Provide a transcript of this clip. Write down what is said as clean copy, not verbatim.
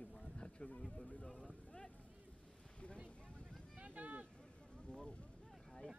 Ball ଖାଇ।